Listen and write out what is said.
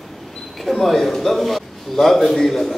كما يرضى الله، لا بديل له.